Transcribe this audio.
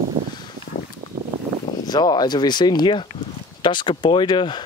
So, also wir sehen hier das Gebäude.